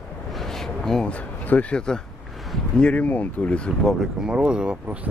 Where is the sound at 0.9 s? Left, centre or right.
Centre.